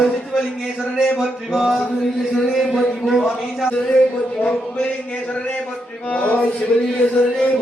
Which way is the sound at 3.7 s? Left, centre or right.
Left.